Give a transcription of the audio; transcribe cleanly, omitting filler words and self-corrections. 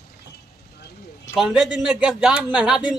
15 दिन में गैस जहाँ महीना दिन।